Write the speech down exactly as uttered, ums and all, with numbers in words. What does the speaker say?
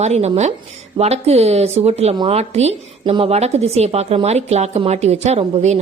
மாதிரி நம்ம வடக்கு சுவற்றில் மாற்றி நம்ம வடக்கு திசையை பார்க்குற மாதிரி கிளாக்கை மாட்டி வச்சா ரொம்பவே.